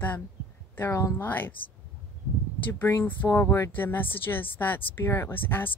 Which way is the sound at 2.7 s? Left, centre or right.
Left.